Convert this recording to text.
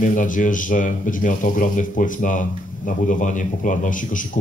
Miejmy nadzieję, że będzie miało to ogromny wpływ na budowanie popularności koszykówki.